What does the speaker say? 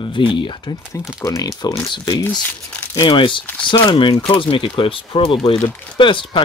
V. I don't think I've got any Falinks Vs. Anyways, Sun and Moon, Cosmic Eclipse, probably the best pack.